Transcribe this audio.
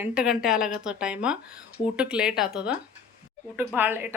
8 ಗಂಟೆ ಆಗ್ಲಾಗತ್ತ ಟೈಮ. ಊಟಕ್ಕೆ ಲೇಟ್ ಆಗ್ತದ, ಊಟಕ್ಕೆ ಭಾಳ ಲೇಟ್.